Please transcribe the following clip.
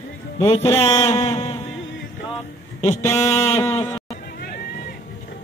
दूसरा स्टॉप।